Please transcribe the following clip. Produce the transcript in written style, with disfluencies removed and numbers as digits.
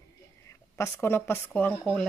Pasko na Pasko ang kulay.